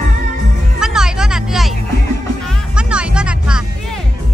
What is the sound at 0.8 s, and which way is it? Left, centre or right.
Music, centre.